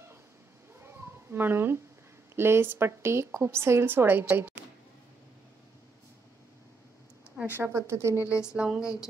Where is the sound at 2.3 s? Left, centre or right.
Right.